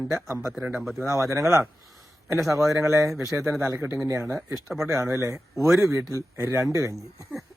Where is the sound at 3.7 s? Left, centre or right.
Right.